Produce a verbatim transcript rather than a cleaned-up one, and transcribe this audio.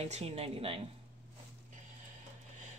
nineteen ninety-nine.